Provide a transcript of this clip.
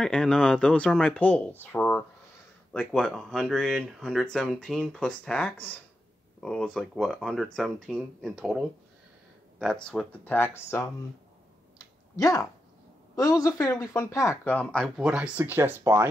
And those are my pulls for like what, 100, 117 plus tax. It was like what, 117 in total. That's with the tax. Yeah, it was a fairly fun pack. Would I suggest buying?